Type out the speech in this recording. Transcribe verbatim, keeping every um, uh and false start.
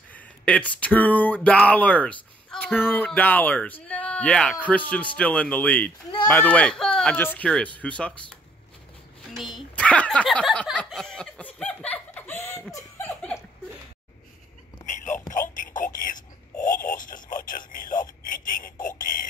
It's two dollars. Two dollars. No. Yeah, Christian's still in the lead. No. By the way, I'm just curious, who sucks? Me. Me love counting cookies almost as much as me love eating cookies.